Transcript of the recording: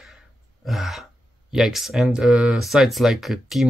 Yikes. And sites like